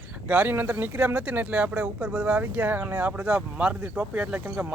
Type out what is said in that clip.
ગાડીની અંદર નીકળ્યા એમ નથી ને, એટલે આપણે ઉપર બધા આવી ગયા અને આપણે જો મારી દીધી ટોપી, એટલે કેમ કે.